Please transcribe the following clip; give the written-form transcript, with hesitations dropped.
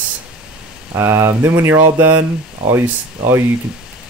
Then when you're all done, all you can